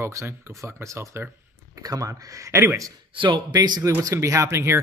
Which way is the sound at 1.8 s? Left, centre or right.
Right.